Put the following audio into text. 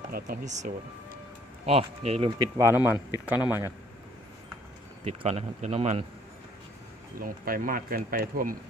เราต้องพิสูจน์ อ๋ออย่าลืมปิดวาล์วน้ำมันปิดก๊อกน้ำมันกัน ปิดก่อนนะครับเดี๋ยวน้ำมัน ลงไปมากเกินไปท่วม